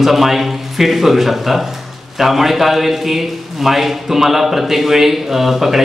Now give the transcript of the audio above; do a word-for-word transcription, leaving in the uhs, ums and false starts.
तुमचा mic fit करू शकता. त्यामुळे काय होईल की माईक तुम्हाला प्रत्येक वेळी पकडायची.